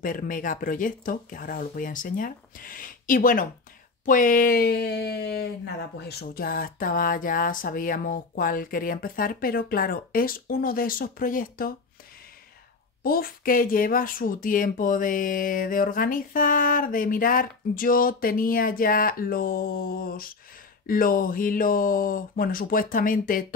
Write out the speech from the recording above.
Mega proyecto, que ahora os lo voy a enseñar. Y bueno, pues nada, pues eso, ya estaba, ya sabíamos cuál quería empezar, pero claro, es uno de esos proyectos, que lleva su tiempo de organizar, de mirar. Yo tenía ya los hilos, bueno, supuestamente.